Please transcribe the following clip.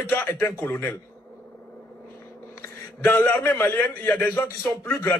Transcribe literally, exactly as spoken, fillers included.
Est un colonel. Dans l'armée malienne, il y a des gens qui sont plus gradés.